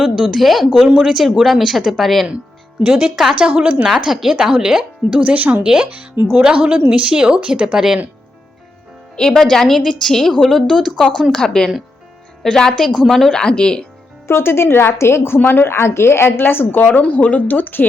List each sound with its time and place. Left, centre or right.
0.0 s speech: centre
3.3 s speech: right
3.9 s speech: centre
5.2 s speech: right
6.6 s speech: right
7.0 s speech: centre
9.1 s a woman's voice: centre
13.4 s a woman's voice: centre
14.3 s a woman's voice: left
15.4 s a woman's voice: left
16.4 s a woman's voice: left
16.8 s speech: left